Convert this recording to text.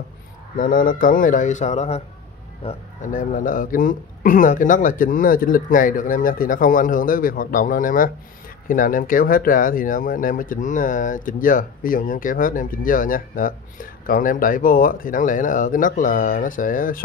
Nó cấn ngay đây sao đó ha. Đó, anh em là nó ở cái nấc là chỉnh lịch ngày được anh em nha, thì nó không ảnh hưởng tới việc hoạt động đâu anh em ha. Khi nào anh em kéo hết ra thì anh em mới chỉnh giờ, ví dụ như em kéo hết anh em chỉnh giờ nha. Đó. Còn anh em đẩy vô á, thì đáng lẽ nó ở cái nấc là nó sẽ.